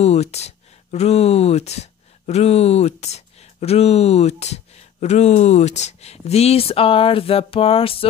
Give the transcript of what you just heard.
Root, root, root, root, root. These are the parts.